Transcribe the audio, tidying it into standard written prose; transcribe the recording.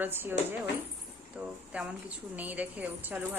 করেছি ওই যে ওই তো তেমন কিছু নেই দেখে উচ্ছে আলু।